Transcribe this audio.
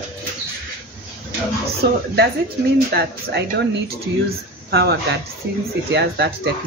So does it mean that I don't need to use PowerGuard since it has that technology?